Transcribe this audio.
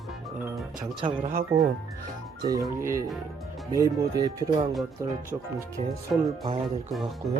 장착을 하고 이제 여기 메인보드에 필요한 것들을 조금 이렇게 손을 봐야 될 것 같고요.